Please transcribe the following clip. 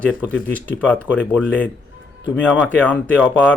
প্রতি দৃষ্টিপাত করে বললেন, তুমি আমাকে আনতে অপার।